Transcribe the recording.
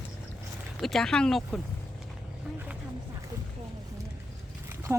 อุจจาห้างนกคุณ ไม่จะทำสระเป็นคลองแบบนี้ ของ